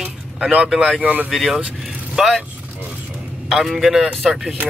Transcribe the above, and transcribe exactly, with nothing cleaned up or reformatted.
I know I've been lagging on the videos, but I'm gonna start picking